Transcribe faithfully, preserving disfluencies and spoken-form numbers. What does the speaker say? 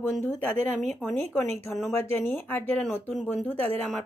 বন্ধু তাদের আমি অনেক অনেক ধন্যবাদ জানিয়ে, আর যারা নতুন বন্ধু তাদের আমার।